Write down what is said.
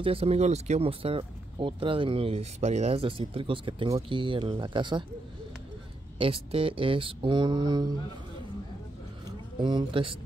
Días, amigos, les quiero mostrar otra de mis variedades de cítricos que tengo aquí en la casa. Este es un